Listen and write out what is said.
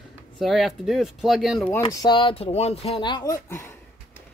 So all you have to do is plug into one side to the 110 outlet.